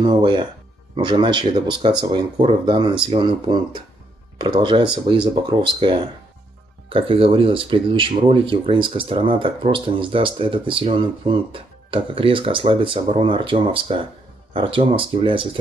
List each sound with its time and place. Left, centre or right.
0.0 s speech: right